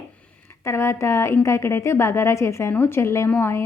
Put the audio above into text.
తర్వాత ఇంకా ఇక్కడైతే బగారా చేశాను. చెల్లేమో ఆనియన్.